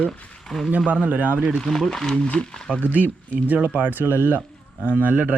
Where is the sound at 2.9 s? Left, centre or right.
Right.